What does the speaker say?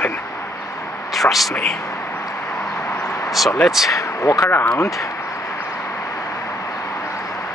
Trust me. So let's walk around.